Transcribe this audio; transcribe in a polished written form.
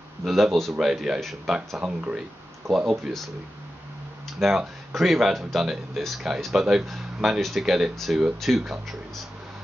The levels of radiation back to Hungary, quite obviously. Now, CRIIRAD have done it in this case, but they've managed to get it to two countries.